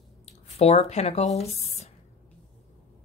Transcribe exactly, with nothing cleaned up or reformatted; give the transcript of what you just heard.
Four of Pentacles.